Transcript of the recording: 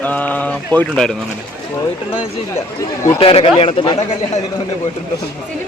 പോയിട്ടുണ്ടായിരുന്നു അങ്ങനെ? പോയിട്ടുണ്ടോ വെച്ചില്ല. കൂട്ടുകാരെ കല്യാണത്തിന്. കല്യാണത്തിന് മുന്നേ പോയിട്ടുണ്ടോ?